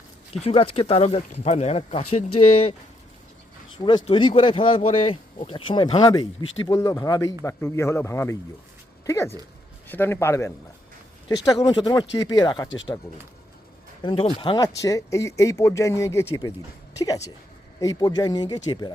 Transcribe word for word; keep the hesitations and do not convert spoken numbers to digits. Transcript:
কিছু গাছকে তারও পারে না, কেন গাছের যে স্টোরেজ তৈরি করে ফেলার পরে ও একসময় ভাঙাবেই, বৃষ্টি পড়লেও ভাঙাবেই বা একটু ইয়ে হলেও ভাঙাবেইও, ঠিক আছে? সেটা আপনি পারবেন না। চেষ্টা করুন যত সময় চেপে রাখার চেষ্টা করুন, এবং যখন ভাঙাচ্ছে এই এই পর্যায়ে নিয়ে গিয়ে চেপে দিন, ঠিক আছে? এই পর্যায়ে নিয়ে গিয়ে চেপে রাখুন।